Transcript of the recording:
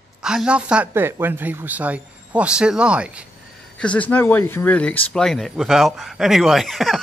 I love that bit when people say, what's it like? Because there's no way you can really explain it without, anyway.